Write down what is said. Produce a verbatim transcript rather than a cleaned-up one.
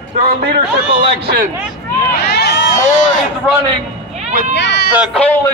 There are leadership elections. Moore is running with the coalition.